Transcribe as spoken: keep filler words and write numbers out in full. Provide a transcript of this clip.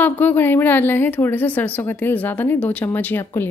आपको कढ़ाई में डालना है थोड़ा सा सरसों का तेल, ज़्यादा नहीं, दो चम्मच ही आपको।